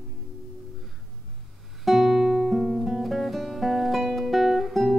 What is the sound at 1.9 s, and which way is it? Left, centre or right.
Guitar, centre.